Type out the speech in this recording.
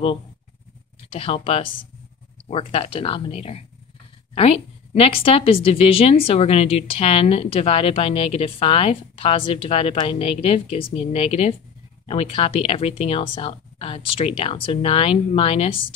To help us work that denominator. All right, next step is division. So we're going to do 10 divided by negative 5. Positive divided by a negative gives me a negative. And we copy everything else out straight down. So 9 minus